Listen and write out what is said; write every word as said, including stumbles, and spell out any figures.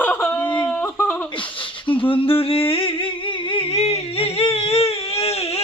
বন্ধু রে।